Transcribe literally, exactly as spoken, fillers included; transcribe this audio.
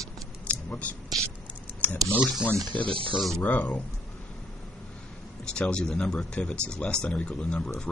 Whoops. At most one pivot per row, which tells you the number of pivots is less than or equal to the number of